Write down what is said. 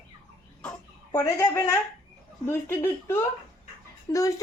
পড়ে যাবে না। দুষ্টু দুষ্টু দুষ্টু।